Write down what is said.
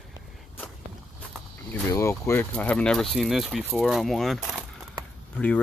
Give you a little quick. I haven't ever seen this before on one. Pretty